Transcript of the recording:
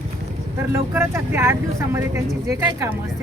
तर लवकरच अगदी 8 दिवसामध्ये त्यांची जे काही कामं असतील.